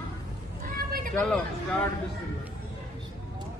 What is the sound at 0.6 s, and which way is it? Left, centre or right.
Vehicle, right.